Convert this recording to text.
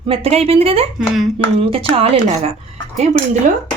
మెత్తగా అయిపోయింది కదా, ఇంకా చాలు ఇలాగా. ఇప్పుడు ఇందులో